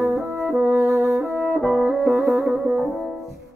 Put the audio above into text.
(no speech)